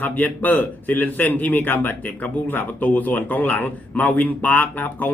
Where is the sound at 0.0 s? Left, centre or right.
Left.